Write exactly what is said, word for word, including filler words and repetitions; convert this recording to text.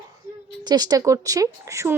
চেষ্টা করছি। সুন্দর।